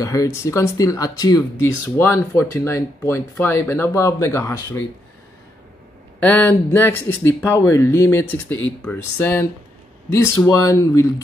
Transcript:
Hertz, you can still achieve this 149.5 and above megahash rate. And next is the power limit, 68%. This one will